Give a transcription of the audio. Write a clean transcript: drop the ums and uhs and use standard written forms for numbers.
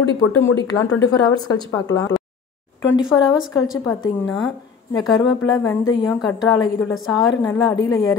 மூடி போட்டு மூடிக்கலாம். 24 ஹவர்ஸ் கழித்து பார்க்கலாம். 24 ஹவர்ஸ் கழித்து பார்த்தீங்கன்னா இந்த கருவேப்பிலை, வெந்தயம், கற்றாழை இதோட சாறு நல்லா அடியில்.